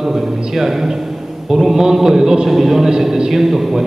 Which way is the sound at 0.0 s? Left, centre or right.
Centre.